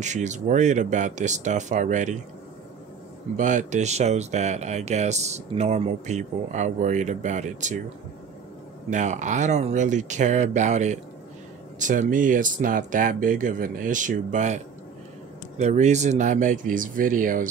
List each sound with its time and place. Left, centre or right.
0.0 s speech: right
3.3 s speech: right
8.9 s speech: right